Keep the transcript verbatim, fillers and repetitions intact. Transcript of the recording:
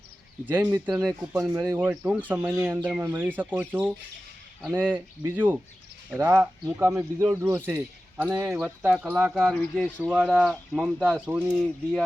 જે મિત્રને કૂપન મેળવી હોય, ટૂંક સમયની અંદરમાં મેળવી શકો છો. અને બીજું, રા મુકામે બીજો ડ્રો છે અને વત્તા કલાકાર વિજય સુવાડા, મમતા સોની, દિયા.